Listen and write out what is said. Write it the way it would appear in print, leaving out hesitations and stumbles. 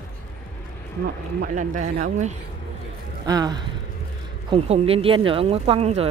Mọi lần về là ông ấy khùng khùng điên điên rồi, ông ấy quăng rồi.